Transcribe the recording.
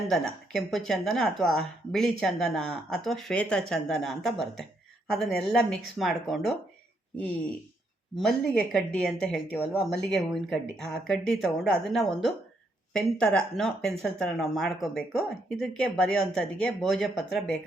ಚಂದನ, ಕೆಂಪು ಚಂದನ ಅಥವಾ ಬಿಳಿ ಚಂದನ ಅಥವಾ ಶ್ವೇತ ಚಂದನ ಅಂತ ಬರುತ್ತೆ. ಅದನ್ನೆಲ್ಲ ಮಿಕ್ಸ್ ಮಾಡಿಕೊಂಡು ಈ ಮಲ್ಲಿಗೆ ಕಡ್ಡಿ ಅಂತ ಹೇಳ್ತೀವಲ್ವ, ಮಲ್ಲಿಗೆ ಹೂವಿನ ಕಡ್ಡಿ, ಆ ಕಡ್ಡಿ ತೊಗೊಂಡು ಅದನ್ನು ಒಂದು ಪೆನ್ ಥರನೋ ಪೆನ್ಸಿಲ್ ಥರನೋ ಮಾಡ್ಕೋಬೇಕು. ಇದಕ್ಕೆ ಬರೆಯೋವಂಥದ್ದಿಗೆ ಭೋಜಪತ್ರ ಬೇಕಾ.